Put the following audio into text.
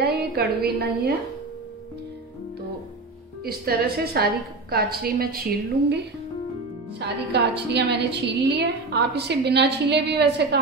ये कड़वी नहीं है। तो इस तरह से सारी काचरी मैं छील लूँगी। सारी काचरियाँ मैंने छील ली है। आप इसे बिना छीले भी वैसे